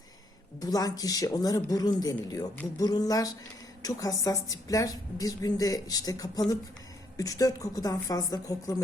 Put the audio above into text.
Bulan kişi, onlara burun deniliyor. Bu burunlar çok hassas tipler, bir günde işte kapanıp 3-4 kokudan fazla koklama.